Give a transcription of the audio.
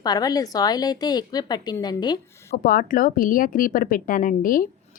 పర్వాలేదు, సాయిల్ అయితే ఎక్కువే పట్టిందండి. ఒక పాట్లో పిలియా క్రీపర్ పెట్టానండి.